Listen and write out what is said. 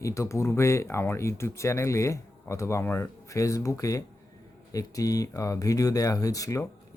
ইতোপূর্বে আমার ইউটিউব চ্যানেলে অথবা আমার ফেসবুকে একটি ভিডিও দেওয়া হয়েছিল।